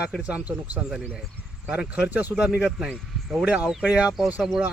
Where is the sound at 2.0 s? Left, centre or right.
Right.